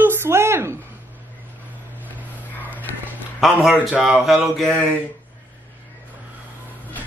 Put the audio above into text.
You sweating? I'm hurt, y'all. Hello, gang.